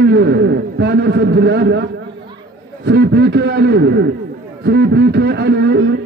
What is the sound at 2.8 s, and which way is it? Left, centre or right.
A man's voice, right.